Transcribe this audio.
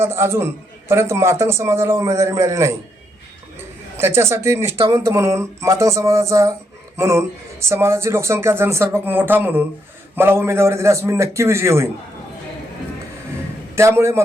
अजूनपर्यंत मातंग समाजाला उमेदवारी मिळाली नाही. त्याच्यासाठी निष्ठावंत म्हणून, मातंग समाजाचा म्हणून, समाजाची लोकसंख्या जनसंपर्क मोठा म्हणून मला उमेदवारी दिल्यास मी नक्की विजयी होईन. त्यामुळे.